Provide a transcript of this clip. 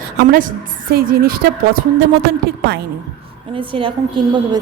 আমরা সেই জিনিসটা পছন্দের মতন ঠিক পাইনি, মানে সেরকম কিনবো ভেবে।